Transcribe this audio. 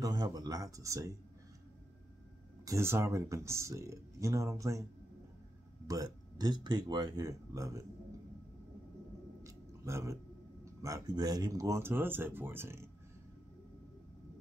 Don't have a lot to say because it's already been said. You know what I'm saying? But this pick right here, love it. Love it. A lot of people had him going to us at 14.